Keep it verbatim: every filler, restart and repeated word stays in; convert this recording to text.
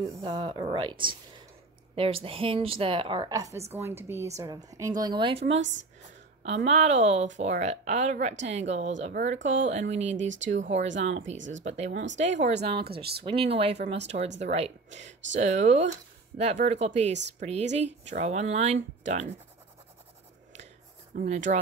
The right. There's the hinge that our F is going to be sort of angling away from us. A model for it out of rectangles, a vertical, and we need these two horizontal pieces, but they won't stay horizontal because they're swinging away from us towards the right. So that vertical piece, pretty easy. Draw one line, done. I'm gonna draw